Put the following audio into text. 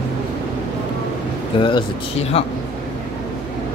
6月27号。